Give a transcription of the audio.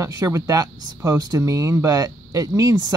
Not sure what that's supposed to mean, but it means